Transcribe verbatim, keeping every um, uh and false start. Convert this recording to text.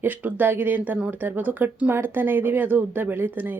ಎಷ್ಟು ಉದ್ದಾಗಿದೆ ಅಂತ ನೋಡ್ತಾ ಇರ್ಬೋದು. ಕಟ್ ಮಾಡ್ತಾನೆ ಇದ್ದೀವಿ, ಅದು ಉದ್ದ ಬೆಳೀತಾನೆ.